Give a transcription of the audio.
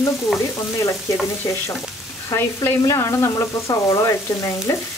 കൂടി ഒന്ന് ഇളക്കിയതിന് ശേഷം ഹൈ ഫ്ലെയിമിലാണ് നമ്മളിപ്പോൾ സവോള വഴറ്റുന്നതെങ്കിൽ.